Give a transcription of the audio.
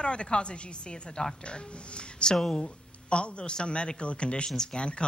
What are the causes you see as a doctor? So although some medical conditions can